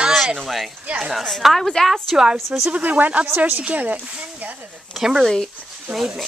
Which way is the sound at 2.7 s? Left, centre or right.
Right.